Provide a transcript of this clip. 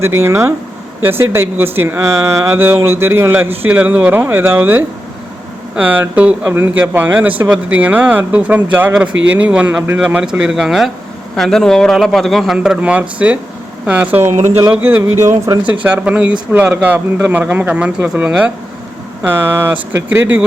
பார்த்துட்டிங்கன்னா SA type question, அது உங்களுக்கு தெரியும்ல, ஹிஸ்ட்ரியிலேருந்து வரும். ஏதாவது டூ அப்படின்னு கேட்பாங்க. நெக்ஸ்ட்டு பார்த்துட்டிங்கன்னா two from geography, any one அப்படின்ற மாதிரி சொல்லியிருக்காங்க. அண்ட் then ஓவராலாக பார்த்துக்கோங்க, 100 மார்க்ஸு. ஸோ முடிஞ்ச அளவுக்கு இந்த வீடியோவும் ஃப்ரெண்ட்ஸுக்கு ஷேர் பண்ணுங்கள். யூஸ்ஃபுல்லாக இருக்கா அப்படின்ற மறக்காமல் கமெண்ட்ஸில் சொல்லுங்கள். க்ரியேட்டிவ்.